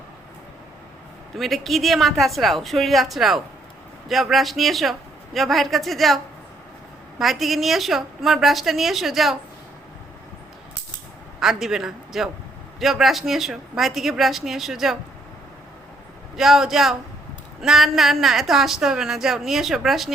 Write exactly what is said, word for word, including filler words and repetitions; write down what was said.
তুমি এটা কি দিয়ে মাথা আঁচড়াও, শরীর আঁচড়াও? যাও ব্রাশ নিয়ে এসো, যাও ভাইয়ের কাছে যাও, ভাই থেকে নিয়ে এসো, তোমার ব্রাশটা নিয়ে এসো, যাও। আর দিবে না, যাও যাও ব্রাশ নিয়ে এসো, ভাই থেকে ব্রাশ নিয়ে এসো, যাও যাও যাও। না না না, এত হাসতে হবে না, যাও নিয়ে এসো ব্রাশ।